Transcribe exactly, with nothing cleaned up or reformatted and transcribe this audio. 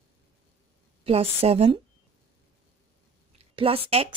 plus seven plus x.